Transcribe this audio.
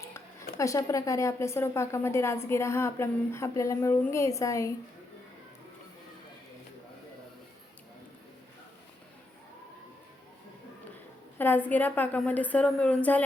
अशा प्रकारे आपल्या सर्व पाकामध्ये राजगिरा हा आपल्याला मिळवून घ्यायचा आहे. राजगिरा पाकामध्ये सर्व मिळून झाल्या.